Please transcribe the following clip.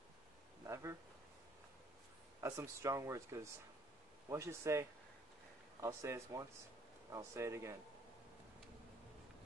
Never? That's some strong words, because let's just say, I'll say this once, and I'll say it again.